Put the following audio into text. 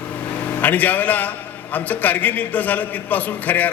आणि ज्यावेळेला आमचं कारगिल युद्ध झालं तिथपासून खऱ्या.